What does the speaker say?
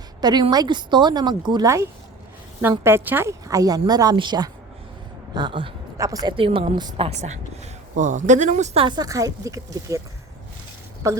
Pero yung may gusto na maggulay ng pechay, ayan, marami siya. Oo. Tapos ito yung mga mustasa. Oh, ganda ng mustasa kahit dikit-dikit. Pag